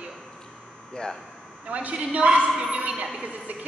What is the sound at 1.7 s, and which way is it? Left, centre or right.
A woman's voice, right.